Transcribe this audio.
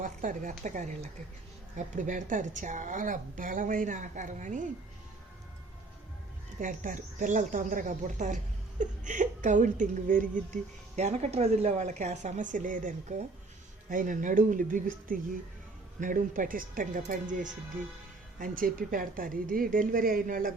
వస్తారు అత్తగారిళ్ళకి, అప్పుడు పెడతారు. చాలా బలమైన ఆహారం అని పెడతారు. పిల్లలు తొందరగా పుడతారు, కౌంటింగ్ పెరిగిద్ది. వెనకటి రోజుల్లో వాళ్ళకి ఆ సమస్య లేదనుకో, అయినా నడువులు బిగుస్తాయి, నడుము పటిష్టంగా పనిచేసిద్ది అని చెప్పి పెడతారు. ఇది డెలివరీ అయిన వాళ్ళకి.